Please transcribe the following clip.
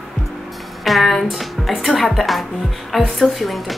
And I still had the acne. I was still feeling